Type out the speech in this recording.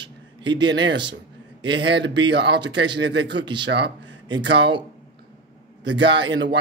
He didn't answer. It had to be an altercation at that cookie shop and called the guy in the white.